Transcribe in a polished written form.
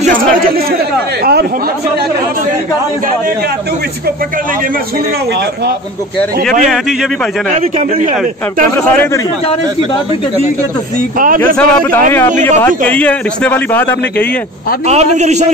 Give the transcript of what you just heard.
आप इसको पकड़ लेंगे, मैं सुन रहा हूँ इधर। आप उनको कह रहे हैं। ये भी है जी, ये भी भाईजान है, कैमरा सारे इधर ही। इसकी बात की तस्दीक। ये सब आप बताएं, आपने ये बात कही है, रिश्ते वाली बात आपने कही है। आपने मुझे रिश्ते।